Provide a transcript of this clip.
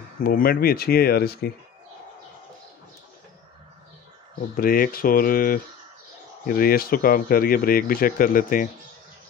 Movement भी अच्छी है यार इसकी। और ब्रेक्स और रेस तो काम कर रही है, ब्रेक भी चेक कर लेते हैं।